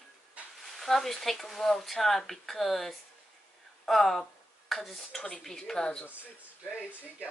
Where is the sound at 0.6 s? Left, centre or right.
Centre.